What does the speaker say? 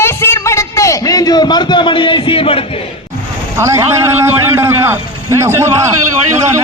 சீர்படுத்து. மீஞ்சூர் மருத்துவமனையை சீர்படுத்து. அலைகடல்கள் திரண்டிருக்கும் இந்த கூட்டம்.